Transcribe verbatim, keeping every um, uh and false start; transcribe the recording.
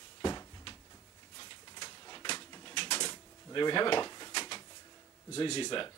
And there we have it. As easy as that.